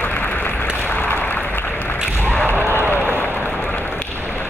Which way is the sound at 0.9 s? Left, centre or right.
Left.